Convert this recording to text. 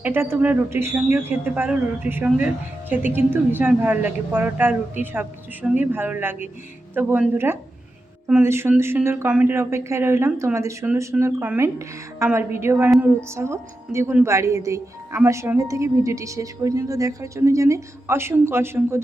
এটা তোমরা রুটির সঙ্গেও খেতে পারো, রুটির সঙ্গে খেতে কিন্তু ভীষণ ভালো লাগে। পরোটা, রুটি সব কিছুর সঙ্গেই ভালো লাগে। তো বন্ধুরা, তোমাদের সুন্দর সুন্দর কমেন্টের অপেক্ষায় রইলাম। তোমাদের সুন্দর সুন্দর কমেন্ট আমার ভিডিও বানানোর উৎসাহ দ্বিগুণ বাড়িয়ে দেয়। আমার সঙ্গে থেকে ভিডিওটি শেষ পর্যন্ত দেখার জন্য জানাই অসংখ্য অসংখ্য।